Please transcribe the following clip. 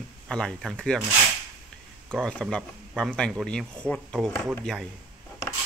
อะไหล่ทางเครื่องนะครับ ก็สำหรับปั๊มแต่งตัวนี้โคตรโตโคตรใหญ่